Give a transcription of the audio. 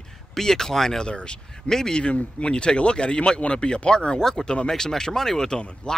Be a client of theirs. Maybe even when you take a look at it, you might want to be a partner and work with them and make some extra money with them.